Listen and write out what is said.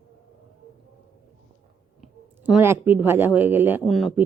আমার এক পিঠ ভাজা হয়ে গেলে অন্য পিঠ।